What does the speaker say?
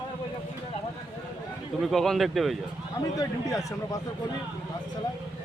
তুমি কখন দেখতে পেয়েছো? আমি তো ডিউটি আসছি, আমরা বাসের কর্মী, বাস চালাই।